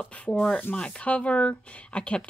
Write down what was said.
For my cover, I kept